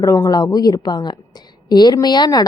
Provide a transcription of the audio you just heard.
சொல்கிறவங்களாகவும் இருப்பாங்க. நேர்மையாக.